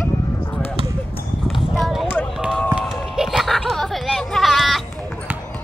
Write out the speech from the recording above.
到啦。